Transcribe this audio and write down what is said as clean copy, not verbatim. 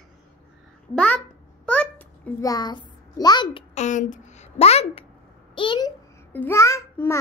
Bob put the slug and bug in the mud.